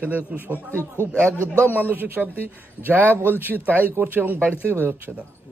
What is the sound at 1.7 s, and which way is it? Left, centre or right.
A man's voice, right.